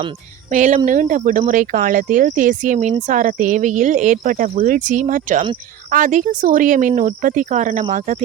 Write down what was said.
மேலும் நீண்ட விடுமுறை காலத்தில் தேசிய மின்சார தேவையில் ஏற்பட்ட வீழ்ச்சி மற்றும் அதிக சூரிய மின் உற்பத்தி காரணமாக.